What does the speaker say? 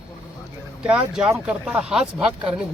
त्या जाम करता हाच भाग कारणीभूत.